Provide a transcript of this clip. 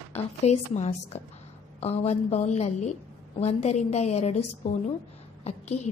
Face mask ಒಂದು ಬೌಲ್ನಲ್ಲಿ 1ರಿಂದ 2 spoon ಅಕ್ಕಿ.